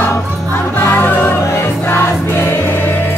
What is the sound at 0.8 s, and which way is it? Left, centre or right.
Music, left.